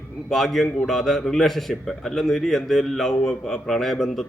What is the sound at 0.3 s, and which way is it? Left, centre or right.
A man's voice, centre.